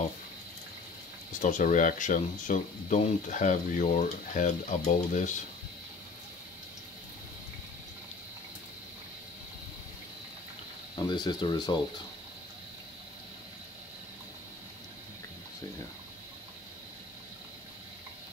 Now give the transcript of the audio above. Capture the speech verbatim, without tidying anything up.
Off. It starts a reaction. So don't have your head above this. And this is the result. You can see here.